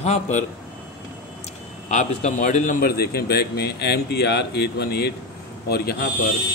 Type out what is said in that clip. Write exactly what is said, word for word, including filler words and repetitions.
यहाँ पर आप इसका मॉडल नंबर देखें बैक में M T R eight one eight और यहाँ पर।